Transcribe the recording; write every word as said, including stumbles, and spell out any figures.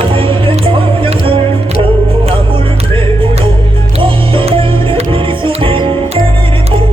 들의 처녀들 콩나물 캐고요. 목동들의 피리소리.